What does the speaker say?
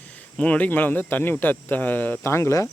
3 அடிக்கு மேலே வந்து தண்ணி விட்டால் தாங்கலை.